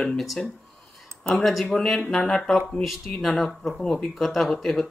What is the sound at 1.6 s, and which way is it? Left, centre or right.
Speech, centre.